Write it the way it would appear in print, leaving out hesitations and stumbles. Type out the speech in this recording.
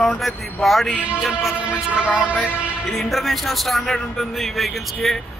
బాగుంటాయి. The body, engine performance కూడా బాగుంటాయి. ఇది ఇంటర్నేషనల్ స్టాండర్డ్ ఉంటుంది ఈ వెహికల్స్కి.